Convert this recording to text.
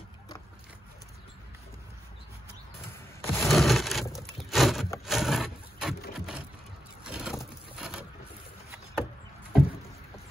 (no speech)